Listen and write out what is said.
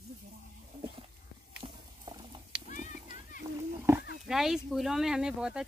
Guys फूलों में हमें बहुत।